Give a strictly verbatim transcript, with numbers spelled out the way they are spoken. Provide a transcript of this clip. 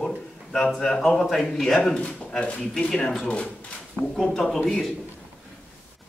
Dat uh, al wat dat jullie hebben, uh, die pikken en zo, hoe komt dat tot hier?